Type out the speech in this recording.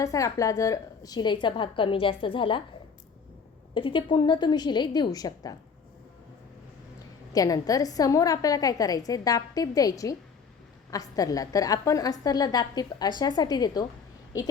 आपला जर शिलाईचा भाग कमी जास्त झाला तर तिथे पुन्हा तुम्ही शिलाई देऊ शकता. त्यानंतर समोर आपल्याला काय करायचं आहे, दाबटीप द्यायची अस्तरला. तर आपण अस्तरला दाबटीप अशासाठी देतो, इथे.